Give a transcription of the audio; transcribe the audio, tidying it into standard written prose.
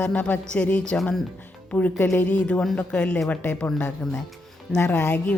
പച്ചരി, പുഴുക്കലരി ഇതുകൊണ്ടൊക്കെ അല്ലേ വട്ടയപ്പം ഉണ്ടാക്കുന്നത്. എന്നാൽ റാഗി.